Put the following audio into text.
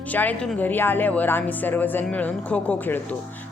शाळेतून घरी आल्यावर आम्ही सर्वजण मिळून खो खो खेळतो.